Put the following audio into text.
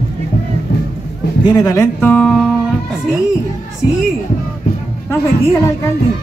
Tiene talento, alcalde. Sí, sí. Está feliz el alcalde.